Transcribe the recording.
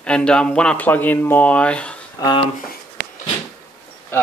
And when I plug in my